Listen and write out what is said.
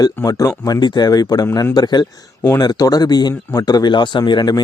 மற்றும் வண்டி தேவைப்படும் நண்பர்கள் ஓனர் தொடர்பு எண் மற்றும் விலாசம் இரண்டுமே.